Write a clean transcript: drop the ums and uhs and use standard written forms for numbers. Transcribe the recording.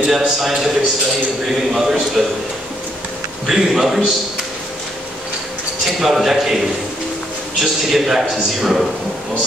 In-depth scientific study of grieving mothers, but grieving mothers take about a decade just to get back to zero. Most